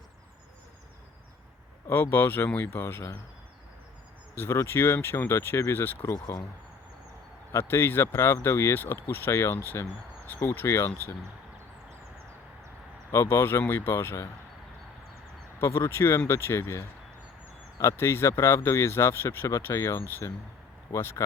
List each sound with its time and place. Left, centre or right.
1.9 s speech: left
4.5 s speech: left
4.9 s speech: left
7.5 s speech: left
13.1 s speech: left
15.5 s speech: left